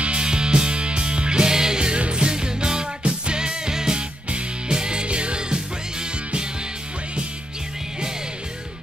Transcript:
Yeah, you. Singing all I can say. Yeah, you. Give me a break, give me a break, give me. Yeah, you.